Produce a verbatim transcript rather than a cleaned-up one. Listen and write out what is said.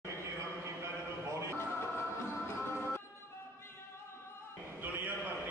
وکھے آرمبھ کیتا، جدوں بولی دنیا بھر۔